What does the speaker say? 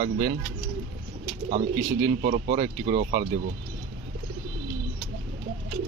রাখবেন, আমি কিছুদিন পর পর একটি করে অফার দেব।